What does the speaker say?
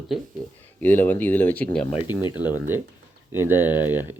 இதில் வந்து இதில் வச்சுக்கோங்க. மல்டிமீட்டரில் வந்து இந்த.